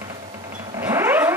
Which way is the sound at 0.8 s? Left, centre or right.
Centre.